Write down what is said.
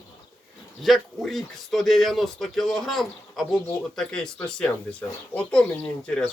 Як у рік 190 кг, або такий 170, ото мені інтересно.